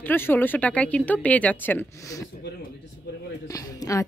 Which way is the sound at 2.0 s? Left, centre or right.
Left.